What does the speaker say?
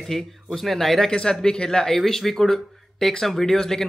थी, उसने नायरा के साथ भी खेला। I wish we could take some videos, लेकिन।